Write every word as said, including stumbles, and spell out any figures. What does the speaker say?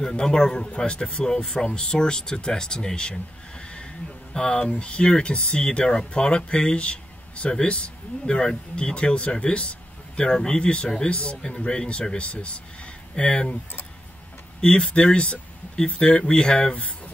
The number of requests that flow from source to destination. Um, here you can see there are product page service, there are detailed service, there are review service, and rating services. And if there is, if there we have